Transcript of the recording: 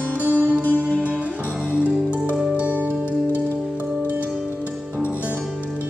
(no speech)